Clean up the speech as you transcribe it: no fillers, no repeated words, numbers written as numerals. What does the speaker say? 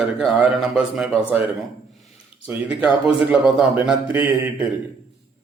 இருக்குது. ஆறு நம்பர்ஸுமே பாஸ் ஆகிருக்கும். ஸோ இதுக்கு ஆப்போசிட்டில் பார்த்தோம் அப்படின்னா 3 8 இருக்குது.